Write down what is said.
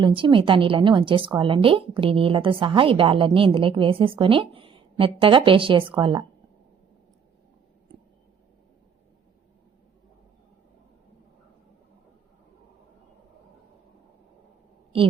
నుంచి మిగతా నీళ్ళన్నీ వంచేసుకోవాలండి. ఇప్పుడు ఈ నీళ్ళతో సహా ఈ బ్యాళ్ళన్నీ ఇందులోకి వేసేసుకొని మెత్తగా పేస్ట్ చేసుకోవాలి. ఈ